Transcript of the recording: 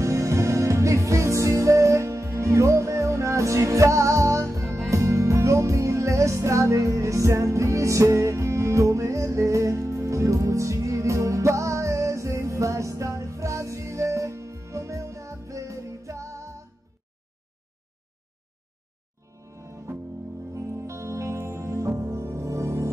Difficile come una città con mille strade, semplice come le luci di un paese in festa e fragile come una verità.